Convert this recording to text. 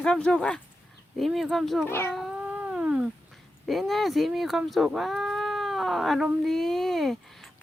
ความสุขอ่ะ สีมีความสุขอ่ะ สีแน่สีมีความสุขอ่ะ อารมณ์ดี